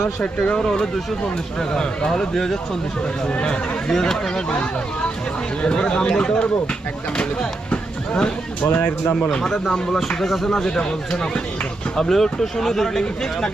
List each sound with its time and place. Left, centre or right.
0.5 s speech: centre
3.2 s speech: left
3.8 s speech: centre
7.7 s a sound: left
8.6 s speech: left
9.3 s speech: centre
10.2 s speech: centre
10.5 s speech: centre